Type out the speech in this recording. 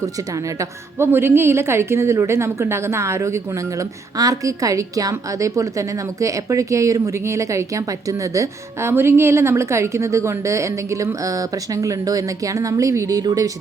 കുറിച്ചിട്ടാണ് കേട്ടോ. അപ്പോൾ മുരിങ്ങയില കഴിക്കുന്നതിലൂടെ നമുക്കുണ്ടാകുന്ന ആരോഗ്യ ഗുണങ്ങളും ആർക്ക് കഴിക്കാം, അതേപോലെ തന്നെ നമുക്ക് എപ്പോഴൊക്കെയായി ഒരു മുരിങ്ങയില കഴിക്കാൻ പറ്റുന്നത്, മുരിങ്ങയില നമ്മൾ കഴിക്കുന്നത് കൊണ്ട് എന്തെങ്കിലും പ്രശ്നങ്ങളുണ്ടോ എന്നൊക്കെയാണ് നമ്മൾ ഈ വീഡിയോയിലൂടെ.